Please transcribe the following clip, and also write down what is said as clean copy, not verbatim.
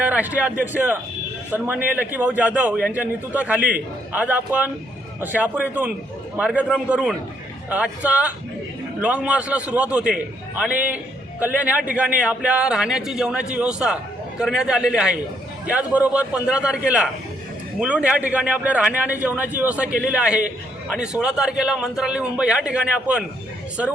राष्ट्रीय अध्यक्ष सन्माननीय लकीभाऊ जाधव यांच्या नेतृत्वाखाली आज आपण शहापूर येथून मार्गक्रम करून आजचा लॉंग मार्चला सुरुवात होते आणि कल्याण ह्या ठिकाणी आपल्या राहण्याची, जेवणाची व्यवस्था करण्यात आलेली आहे. त्याचबरोबर 15 तारखेला मुलुंड ह्या ठिकाणी आपल्या राहण्या आणि जेवणाची व्यवस्था केलेली आहे आणि 16 तारखेला मंत्रालय मुंबई ह्या ठिकाणी आपण सर्व.